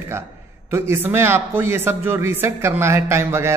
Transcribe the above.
का। तो इसमें आपको ये सब जो रीसेट करना है टाइम वगैरह।